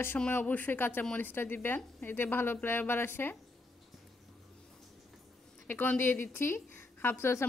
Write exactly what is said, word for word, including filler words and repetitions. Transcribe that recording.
সময় অবশ্যই কাঁচামরিচটা দিবেন, এতে ভালো ফ্লেভার আসে। এখন দিয়ে দিচ্ছি হাফ চা।